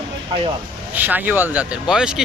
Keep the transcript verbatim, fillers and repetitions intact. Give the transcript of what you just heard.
শাহিওয়াল। শাহিওয়াল জাতের। বয়স কি?